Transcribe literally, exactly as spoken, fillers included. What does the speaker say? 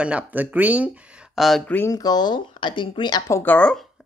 Up the green, uh, green girl, I think green apple girl.